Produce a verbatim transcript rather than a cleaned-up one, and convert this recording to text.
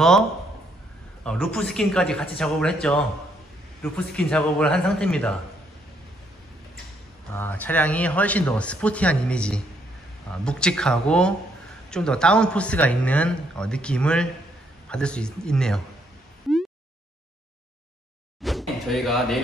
어, roof skin까지 같이 작업을 했죠. Roof skin 작업을 한 상태입니다. 아, 차량이 훨씬 더 스포티한 이미지, 아, 묵직하고 좀 더 downforce가 있는 어, 느낌을 받을 수 있, 네요. 저희가 내일.